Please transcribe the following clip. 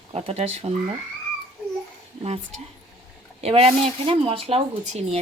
কতটা সুন্দর মাছটা। এবার আমি এখানে মশলাও গুছিয়ে নিয়ে।